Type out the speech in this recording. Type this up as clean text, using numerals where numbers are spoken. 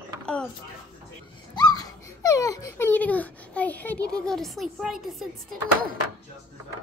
I need to go. I need to go to sleep right this instant.